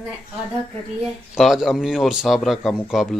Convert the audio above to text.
आधा कर लिया। आज अम्मी और साबरा का मुकाबला।